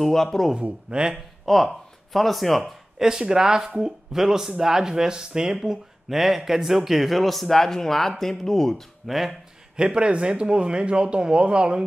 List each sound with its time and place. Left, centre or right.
0.0 s speech: centre
0.6 s speech: right
1.1 s speech: centre
2.6 s speech: centre
9.1 s speech: centre
9.8 s speech: centre